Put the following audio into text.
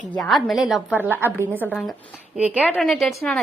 யார் மேலே லவ் வரல அப்படின்னு சொல்றாங்க. இதை கேட்டோடனே டென்ஷனான.